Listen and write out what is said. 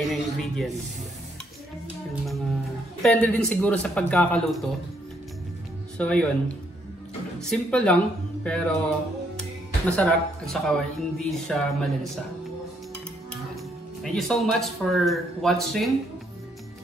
Ng ingredients. Yung mga depende din siguro sa pagkakaluto. So ayun. Simple lang pero masarap at saka hindi siya malansa. Thank you so much for watching.